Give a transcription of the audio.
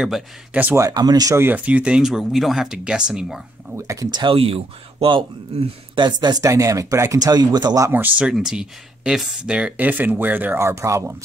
But guess what? I'm going to show you a few things where we don't have to guess anymore. I can tell you, well, that's dynamic, but I can tell you with a lot more certainty if and where there are problems.